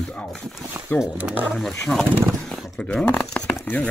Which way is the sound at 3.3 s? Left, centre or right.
Left.